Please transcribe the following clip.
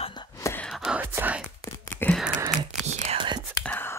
Outside. Yeah, let's.